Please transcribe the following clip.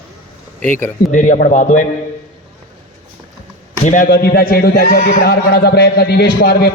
1 run. देरी आपण पाहतोय. धीम्या गतीचा चेंडू, त्याच्यावरती प्रहार करण्याचा प्रयत्न दिवेश पारवे.